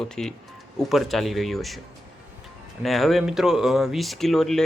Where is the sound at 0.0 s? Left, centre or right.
Centre.